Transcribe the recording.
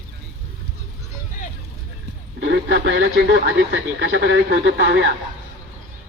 दिवेशचा पहिला चेंडू अजितसाठी कशा प्रकारे खेळतो पाहूया.